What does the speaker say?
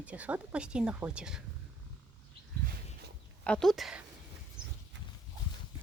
Що ти постійно хочеш? А тут.